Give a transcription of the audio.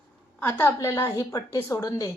आता आपल्याला ही पट्टी सोडून द्यायची.